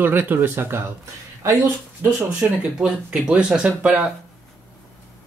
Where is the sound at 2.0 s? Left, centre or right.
Right.